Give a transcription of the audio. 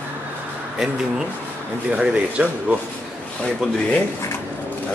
엔딩을 하게 되겠죠. 그리고 관객분들이.